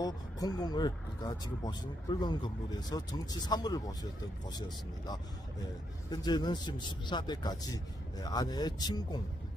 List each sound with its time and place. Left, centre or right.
0.0 s speech: centre